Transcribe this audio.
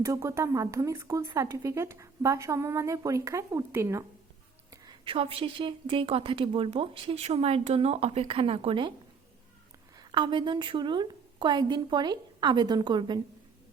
যোগ্যতা মাধ্যমিক school certificate বা সমমানের পরীক্ষায় উত্তীর্ণ। সবশেষে যেই কথাটি বলবো, শেষ সময়ের জন্য অপেক্ষা না করে আবেদন শুরুর কয়েকদিন পরেই আবেদন করবেন।